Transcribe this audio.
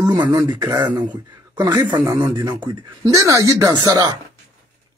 Luma nɔndi kiraya nan kui. Kɔnɔ xi fan na nɔndi nan kui de. Nde na yi Dansara.